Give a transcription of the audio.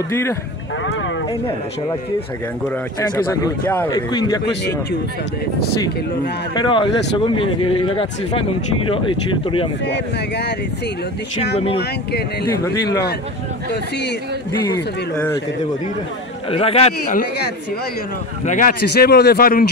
Dire? E niente, c'è la chiesa che è ancora una chiesa parrocchiale. E quindi a questo è chiusa adesso. Sì, però adesso conviene che i ragazzi fanno un giro e ci ritroviamo qua. Se magari sì, lo diciamo anche nel Dillo. Così che devo dire? Ragazzi, sì, ragazzi vogliono. Ragazzi, se volete fare un